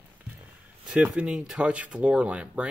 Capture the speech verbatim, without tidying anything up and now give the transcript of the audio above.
Tiffany Touch floor lamp. Brand